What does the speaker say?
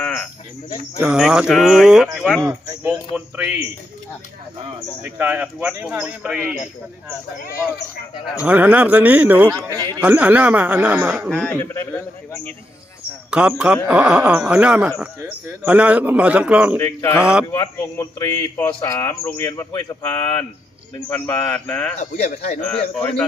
สาธุ เด็กชายอภิวัฒน์วงมนตรี เด็กชายอภิวัฒน์วงมนตรี หันหน้ามาทางนี้หนูหันหน้ามาหันหน้ามา ไม่ได้ไม่ได้ไม่ได้อย่างงี้ดิ ครับครับเอาหันหน้ามาหันหน้ามาทางกล้อง เด็กชาย ครับ อภิวัฒน์วงมนตรีป.3 โรงเรียนวัดห้วยสะพาน 1,000 บาทนะ ผู้ใหญ่ไปไทยเนาะผู้ใหญ่ไป ขอให้ตั้ง